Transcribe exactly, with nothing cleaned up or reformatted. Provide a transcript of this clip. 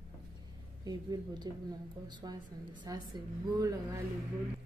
Epi l pote pou nou ankò swasann. Sa se boul rale boul.